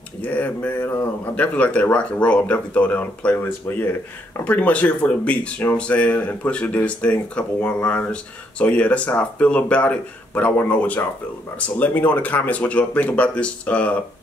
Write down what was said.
Yeah, man, I definitely like that rock and roll. I'm definitely throwing that on the playlist. But yeah, I'm pretty much here for the beats, you know what I'm saying? And Pusha did his thing, a couple one-liners. So yeah, that's how I feel about it. But I want to know what y'all feel about it. So let me know in the comments what y'all think about this.